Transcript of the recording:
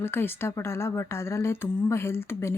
ಇಷ್ಟಪಡಲ್ಲ, ಬಟ್ ಅದರಲ್ಲೇ ತುಂಬ ಹೆಲ್ತ್.